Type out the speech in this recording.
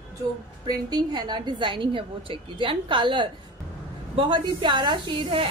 जो प्रिंटिंग है ना, डिजाइनिंग है, वो चेक कीजिए। एंड कलर बहुत ही प्यारा शेड है।